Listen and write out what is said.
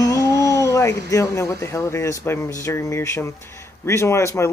I don't know what the hell it is by Missouri Meerschaum. Reason why it's my